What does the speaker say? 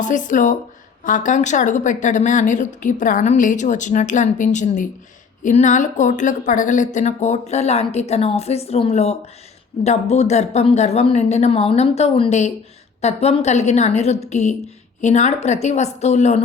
ఆఫీస్లో ఆకాంక్ష అడుగు పెట్టడమే అనిరుద్ధ్కి ప్రాణం లేచి వచ్చినట్లు అనిపించింది. ఇన్నాళ్ళు కోట్లకు పడగలెత్తిన కోట్ల లాంటి తన ఆఫీస్ రూమ్లో డబ్బు, దర్పం, గర్వం నిండిన మౌనంతో ఉండే తత్వం కలిగిన అనిరుద్ధ్కి ఈనాడు ప్రతి వస్తువుల్లోనూ.